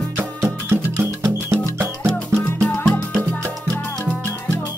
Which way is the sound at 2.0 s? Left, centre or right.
Centre.